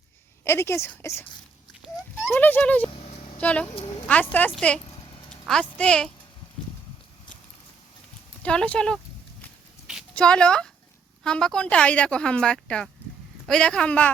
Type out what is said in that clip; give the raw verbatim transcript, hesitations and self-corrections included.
এদিকে এসো, এসো, চলো চলো চলো, আস্তে আস্তে আস্তে, চলো চলো চলো। হাম্বা কোনটা? এই দেখো হাম্বা একটা, ওই দেখো হাম্বা।